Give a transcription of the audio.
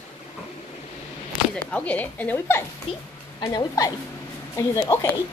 He's like, I'll get it. And then we play. See? And then we play. And he's like, okay.